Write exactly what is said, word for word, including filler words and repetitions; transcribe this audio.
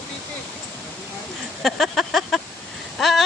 Ah.